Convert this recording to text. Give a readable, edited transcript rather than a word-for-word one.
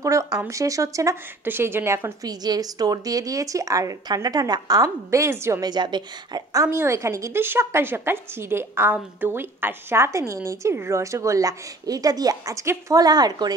করেও আম শেষ হচ্ছে না, তো সেই জন্য এখন ফ্রিজে স্টোর দিয়ে দিয়েছি, আর ঠান্ডা ঠান্ডা আম বেশ জমে যাবে। আর আমিও এখানে কিন্তু সকাল সকাল চিড়ে, আম, দই আর সাথে নিয়ে নিয়েছি রসগোল্লা। এইটা দিয়ে আজকে ফলাহার করে।